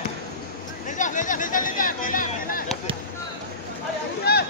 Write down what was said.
ले जा ले जा ले जा ले जा।